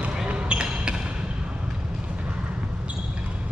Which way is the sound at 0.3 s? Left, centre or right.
Right.